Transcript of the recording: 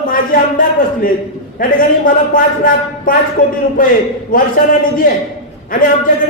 माझे आमदार बसलेत या ठिकाणी. मला 5 लाख 5 कोटी रुपये वर्षाला निधी आहे आणि आमच्याकडे.